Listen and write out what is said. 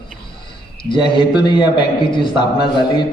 ज्या हेतूने या बँकेची स्थापना झाली.